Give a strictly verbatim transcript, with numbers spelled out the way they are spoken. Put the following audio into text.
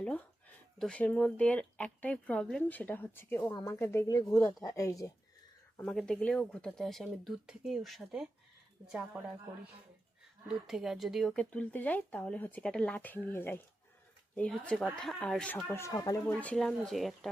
দোষের মধ্যে এর একটাই প্রবলেম, সেটা হচ্ছে কি ও আমাকে দেখলে ঘোরাতে, এই যে আমাকে দেখলে ও ঘোতাতে আসে। আমি দূর থেকেই ওর সাথে যা করার করি দূর থেকে, আর যদি ওকে তুলতে যাই তাহলে হচ্ছে কি একটা লাঠি নিয়ে যাই, এই হচ্ছে কথা। আর সকাল সকালে বলছিলাম যে একটা।